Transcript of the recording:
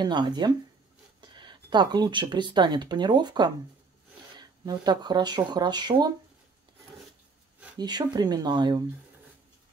Маринаде. Так лучше пристанет панировка. Ну, вот так хорошо-хорошо. Еще приминаю.